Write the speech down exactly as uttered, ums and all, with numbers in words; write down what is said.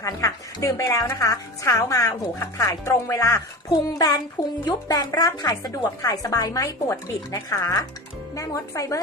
คัญค่ะ ดื่มไปแล้วนะคะ เช้ามาโอ้โหขับถ่ายตรงเวลา พุงแบนพุงยุบแบนราบถ่ายสะดวกถ่ายสบายไม่ปวดบิดนะคะ แม่มดไฟเบอร์